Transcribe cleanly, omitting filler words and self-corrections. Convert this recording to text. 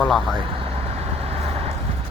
বলা হয়।